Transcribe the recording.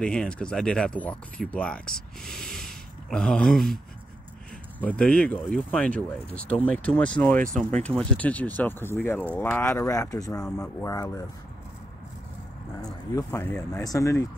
Hands because I did have to walk a few blocks. But there you go. You'll find your way. Just don't make too much noise. Don't bring too much attention to yourself because we got a lot of raptors around where I live. All right, you'll find, yeah, nice underneath.